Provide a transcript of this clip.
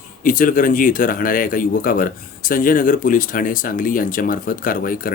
इचलकरंजी इथं राहणाऱ्या एका युवकावर संजयनगर पोलीस ठाणे, सांगली यांच्यामार्फत कारवाई करण्यात.